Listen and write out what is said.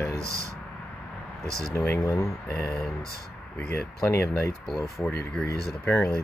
Because this is New England and we get plenty of nights below 40 degrees, and apparently